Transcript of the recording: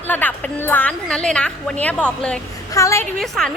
ระดับเป็นล้านทั้งนั้นเลยนะ วันนี้บอกเลย Harley Davidson.